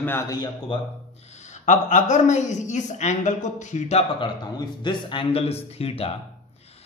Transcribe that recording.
में आ गई आपको बात। अब अगर मैं इस एंगल को थीटा पकड़ता हूं, if this angle is theta,